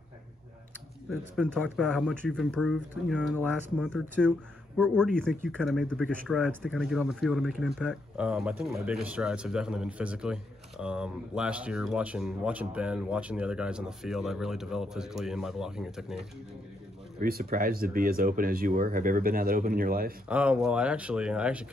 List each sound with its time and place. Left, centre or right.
1.1 s speech: centre
17.2 s speech: right
20.2 s speech: centre